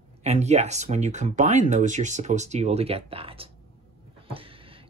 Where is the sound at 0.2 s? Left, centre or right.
Centre.